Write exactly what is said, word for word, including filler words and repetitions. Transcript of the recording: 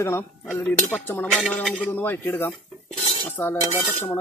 എടുക്കണം. നല്ല രീതിയിൽ പച്ചമണം പറഞ്ഞാൽ നമുക്കിതൊന്ന് വഴറ്റിയെടുക്കാം. മസാലയുടെ പച്ചമണം.